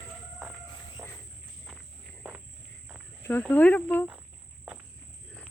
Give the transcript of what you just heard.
Soi rabbo.